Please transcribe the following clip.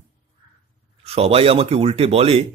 সবাই আমাকে উল্টে বলে।